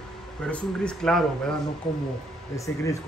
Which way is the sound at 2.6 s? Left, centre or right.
Centre.